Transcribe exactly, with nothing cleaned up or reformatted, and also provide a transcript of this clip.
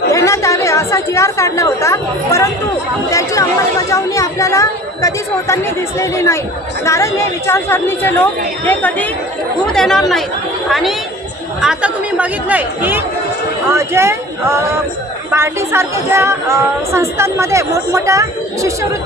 घेण्यात यावे असा जी आर काढला होता, परंतु त्याची अंमलबजावणी आपल्याला कधीच होताना दिसलेली नाही, कारण हे विचारसरणीचे लोक हे कधी होऊ देणार नाहीत. आणि आता तुम्ही बघितलंय की अ, जे अ, बार्टीसारखे ज्या अ, संस्थांमध्ये मोठमोठ्या शिष्यवृत्ती.